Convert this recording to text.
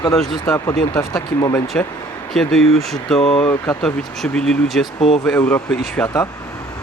Szkoda, że została podjęta w takim momencie, kiedy już do Katowic przybyli ludzie z połowy Europy i świata.